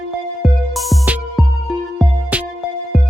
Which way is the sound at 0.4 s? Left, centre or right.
Centre.